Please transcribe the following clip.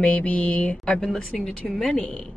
Maybe I've been listening to too many.